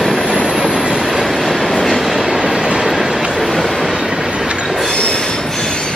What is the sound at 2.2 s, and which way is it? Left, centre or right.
Train, centre.